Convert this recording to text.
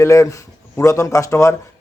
পুরাতন কাস্টমার।